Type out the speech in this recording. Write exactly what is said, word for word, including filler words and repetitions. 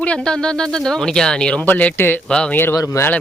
அந்த அந்த அந்த அந்த மோனிகா, நீ ரொம்ப லேட்டு. வா, வேறு வரும் மேலே.